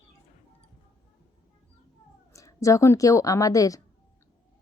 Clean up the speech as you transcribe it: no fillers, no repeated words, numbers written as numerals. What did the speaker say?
যখন কেউ আমাদের।